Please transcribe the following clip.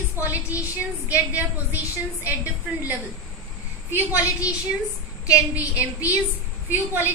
Politicians get their positions at different level. Few politicians can be MPs, few